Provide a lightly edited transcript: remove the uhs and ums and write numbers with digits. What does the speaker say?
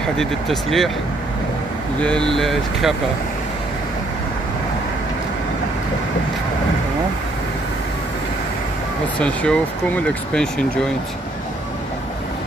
حديد التسليح للكابا. تمام، هسه نشوفكم ال expansion joint.